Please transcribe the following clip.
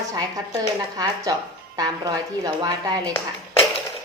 ใช้คัตเตอร์นะคะ เจาะตามรอยที่เราวาดได้เลยค่ะ